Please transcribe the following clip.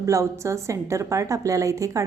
ब्लाऊजचा centre part आपल्याला इथे काढ.